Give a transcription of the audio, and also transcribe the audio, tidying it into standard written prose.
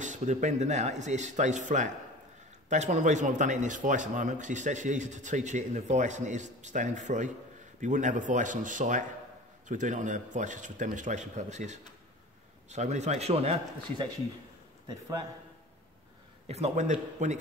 With the bending out, is it stays flat. That's one of the reasons why we've done it in this vice at the moment, because it's actually easier to teach it in the vice and it is standing free. But you wouldn't have a vice on site, so we're doing it on a vice just for demonstration purposes. So we need to make sure now this is actually dead flat. If not, when it